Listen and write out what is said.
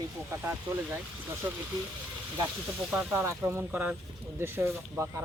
এই পোকাটা চলে যায়। দর্শক, এটি গাছটিতে পোকাটার আক্রমণ করার উদ্দেশ্য বা কারণ।